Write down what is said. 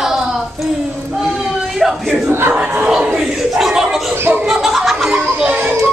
Oh, you don't.